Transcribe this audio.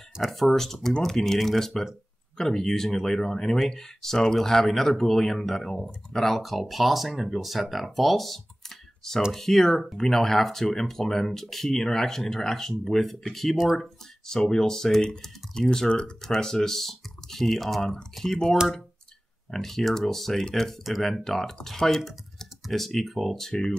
At first, we won't be needing this, but I'm going to be using it later on anyway. So we'll have another Boolean that I'll call pausing, and we'll set that a false. So here we now have to implement key interaction with the keyboard. So we'll say user presses key on keyboard. And here we'll say if event.type is equal to